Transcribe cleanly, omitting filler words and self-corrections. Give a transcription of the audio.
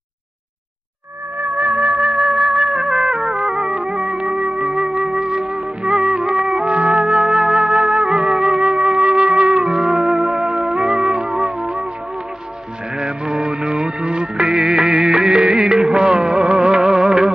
এমন তো প্রেম হয়।